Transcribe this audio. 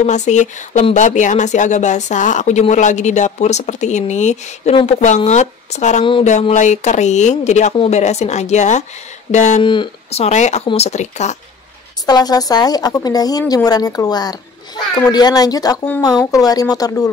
Masih lembab ya, masih agak basah. Aku jemur lagi di dapur seperti ini. Itu numpuk banget. Sekarang udah mulai kering, jadi aku mau beresin aja. Dan sore aku mau setrika. Setelah selesai, aku pindahin jemurannya keluar. Kemudian lanjut aku mau keluarin motor dulu.